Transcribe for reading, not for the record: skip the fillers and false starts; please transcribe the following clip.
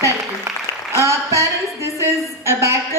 Thank you. Parents, this is abacus.